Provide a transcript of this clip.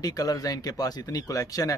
Colours हैं इनके पास, इतनी कलेक्शन है।